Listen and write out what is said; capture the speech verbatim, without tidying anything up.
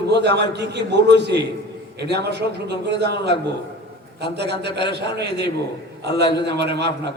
যে আমার কি কি ভুল হয়েছে, এটা আমার সংশোধন করে জানা লাগবো। কানতে কানতে পেরেশান হয়ে যাইব আল্লাহ যদি আমার মাফ না।